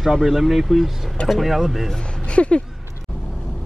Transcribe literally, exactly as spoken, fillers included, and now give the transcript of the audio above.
Strawberry lemonade, please. A twenty dollar bill.